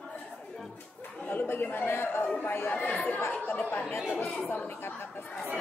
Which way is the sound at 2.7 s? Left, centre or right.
Left.